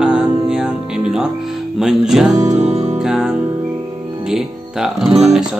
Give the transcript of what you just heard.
Yang E minor menjatuhkan G tak.